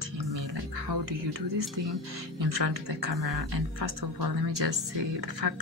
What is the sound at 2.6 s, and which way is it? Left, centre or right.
Speech, right.